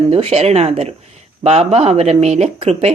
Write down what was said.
ಶರಣಾದರು. ಬಾಬಾ ಅವರ ಮೇಲೆ ಕೃಪೆ.